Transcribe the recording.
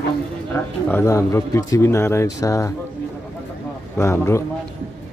आज हाम्रो पृथ्वीनारायण शाह र हाम्रो।